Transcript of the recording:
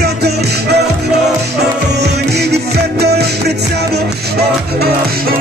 Oh, oh, oh, ogni difetto lo apprezzavo. Oh, oh, oh.